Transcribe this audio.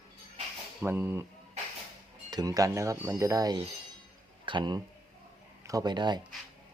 มัน ถึงกันนะครับ มันจะได้ ขัน เข้าไปได้